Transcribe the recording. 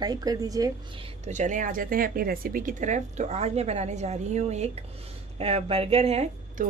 कर दीजिए। तो चलें आ जाते हैं अपनी रेसिपी की तरफ। तो आज मैं बनाने जा रही हूँ एक बर्गर है। तो।